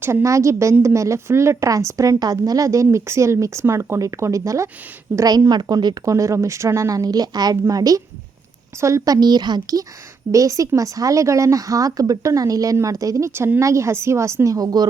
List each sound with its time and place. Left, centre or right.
0.0 s a woman's voice: right
9.2 s speech: right
10.3 s a woman's voice: right